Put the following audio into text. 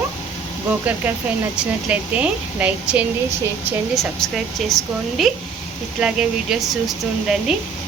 గోకరకాయ fry నచ్చినట్లయితే like చేయండి, share చేయండి, సబ్స్క్రైబ్ చేసుకోండి. ఇట్లాగే వీడియోస్ చూస్తూ ఉండండి.